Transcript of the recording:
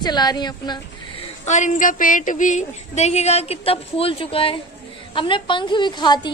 चला रही हैं अपना, और इनका पेट भी देखिएगा कितना फूल चुका है। अपने पंख भी खाती।